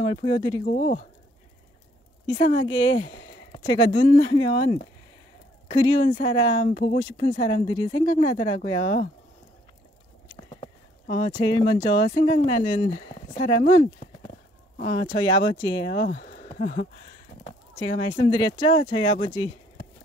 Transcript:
을 보여드리고, 이상하게 제가 눈 나면 그리운 사람, 보고 싶은 사람들이 생각나더라고요. 제일 먼저 생각나는 사람은 저희 아버지예요. 제가 말씀드렸죠? 저희 아버지.